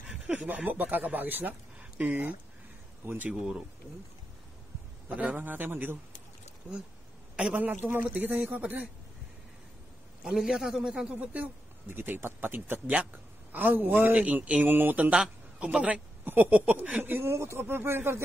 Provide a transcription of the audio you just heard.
Di mo, baka kabagis na. Eh, wen siguro. Agrarang natin man dito. Ay, ban lanto mamut, kita ko, padre. Pamilya ta to, may tanto mo dito. Di kita ipatpatigtat biag. Ah, wen. Di kita ingungutan ta, kumpadre. Ingungot ka, padre.